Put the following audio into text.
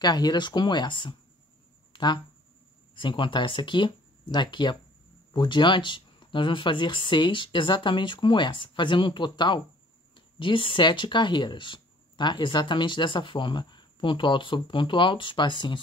carreiras como essa, tá? Sem contar essa aqui, daqui por diante, nós vamos fazer 6 exatamente como essa, fazendo um total de 7 carreiras, tá? Exatamente dessa forma, ponto alto sobre ponto alto, espacinho.